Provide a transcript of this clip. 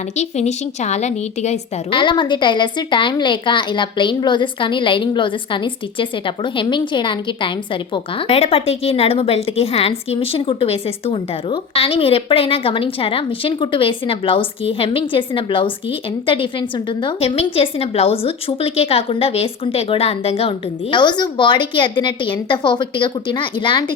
Finishing చాలా neat గా ఇస్తారు. చాలా మంది టైలర్స్ టైం లేక ఇలా ప్లెయిన్ బ్లౌజెస్ కానీ లైనింగ్ బ్లౌజెస్ కానీ స్టిచ్ చేసేటప్పుడు హెమ్మింగ్ చేయడానికి టైం సరిపోక మేడపట్టికి, నడుము బెల్ట్ కి, హ్యాండ్స్ కి మిషన్ కుట్టు వేసేస్తూ ఉంటారు. కానీ మీరు ఎప్పుడైనా గమనించారా, మిషన్ కుట్టు వేసిన బ్లౌజ్ కి హెమ్మింగ్ చేసిన బ్లౌజ్ కి ఎంత డిఫరెన్స్ ఉంటుందో? హెమ్మింగ్ చేసిన బ్లౌజ్ చూపులకే కాకుండా వేసుకుంటే కూడా అందంగా ఉంటుంది. బ్లౌజ్ బాడీకి అద్దినట్టు ఎంత పర్ఫెక్ట్ గా కుట్టినా ఇలాంటి